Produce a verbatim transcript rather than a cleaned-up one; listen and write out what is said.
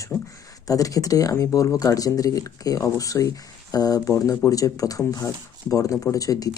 তাদের ক্ষেত্রে আমি বলবো গার্জেনদেরকে অবশ্যই বর্ণ পরিচয় প্রথম ভাগ, বর্ণ পরিচয় দ্বিতীয়।